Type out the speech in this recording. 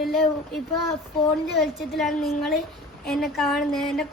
ഇപ്പോൾ ഫോണിന്റെ വെളിച്ചത്തിലാണ് നിങ്ങൾ എന്നെ കാണുന്നത്. എന്റെ.